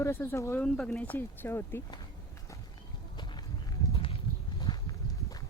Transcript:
असं जवळून बघण्याची इच्छा होती.